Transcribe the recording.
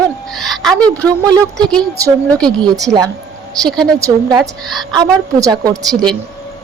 আমি ব্রহ্মলোক থেকে যমলোকে গিয়েছিলাম। সেখানে যমরাজ আমার পূজা করছিলেন।